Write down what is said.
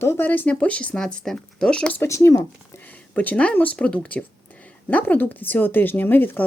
Березня по 16. Тож розпочнімо. Починаємо з продуктів. На продукти цього тижня ми відклали.